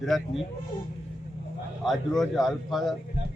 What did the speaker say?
ગુજરાતની આજરોજ આલ્ફા.